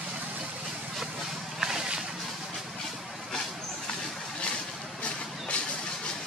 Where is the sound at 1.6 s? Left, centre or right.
Centre.